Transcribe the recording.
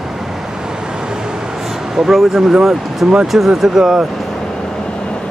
我不知道为什么怎么就是这个。